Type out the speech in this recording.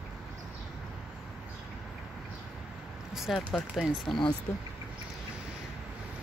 Bu səhər parkda insan azdır.